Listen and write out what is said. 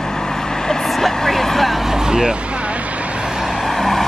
It's slippery as well. Yeah.